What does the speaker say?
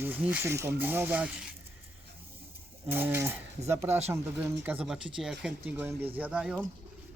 Już niczym kombinować. Zapraszam do gołębnika, zobaczycie, jak chętnie gołębie zjadają.